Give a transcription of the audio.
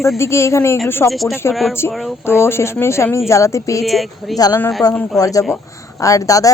দিকে এখানে এগুলো সব পরিষ্কার করছি। তো শেষমেশ আমি জ্বালাতে পেয়েছি, জ্বালানোর পর এখন ঘর যাব। আর দাদা।